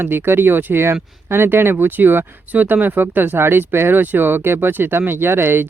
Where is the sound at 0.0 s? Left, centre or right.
Right.